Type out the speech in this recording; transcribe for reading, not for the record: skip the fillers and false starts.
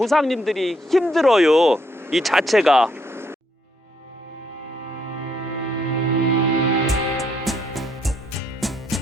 조상님들이 힘들어요. 이 자체가.